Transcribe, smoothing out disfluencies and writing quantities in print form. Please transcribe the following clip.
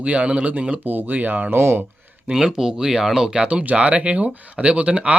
പോകുകയാണെന്നുള്ളത് നിങ്ങൾ പോകുകയാണോ, നിങ്ങൾ പോകുകയാണോ. ക്യാ തും ജാ രഹേ ഹോ. അതേപോലെ തന്നെ.